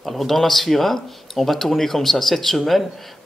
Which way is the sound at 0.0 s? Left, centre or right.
Centre.